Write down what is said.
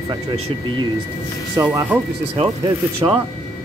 Manufacturer should be used. So I hope this has helped. Here's the chart.